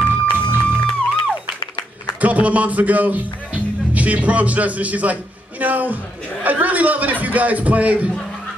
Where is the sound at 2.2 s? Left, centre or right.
Right.